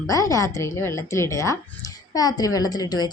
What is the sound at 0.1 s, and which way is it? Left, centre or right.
A woman's voice, centre.